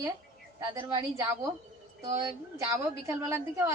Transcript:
তাদের বাড়ি যাব। তো যাব বিকালবেলার দিকে।